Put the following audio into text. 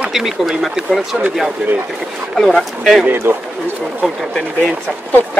Ultimi come immatricolazione di auto elettriche. Allora è un controtendenza totale.